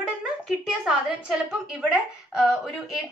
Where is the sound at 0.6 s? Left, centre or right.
Centre.